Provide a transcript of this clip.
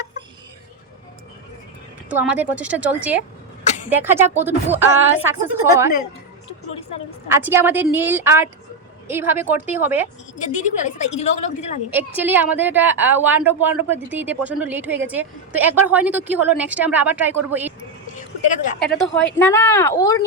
তো আমাদের প্রচেষ্টা চলছে, দেখা যাক কতটুকু সাকসেস হয়। আজকে আমাদের নেইল আর্ট এইভাবে করতেই হবে। দিদি খুলে তাই লোক লোক দিতে লাগে। অ্যাকচুয়ালি আমাদের এটা one drop one drop দিতে দিতে প্রচণ্ড লেট হয়ে গেছে। তো একবার হয়নি তো কি হলো, নেক্সট টাইম আমরা আবার ট্রাই করবো। এটা তো হয় না, না ওর।